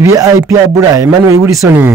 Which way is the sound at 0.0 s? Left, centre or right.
Right.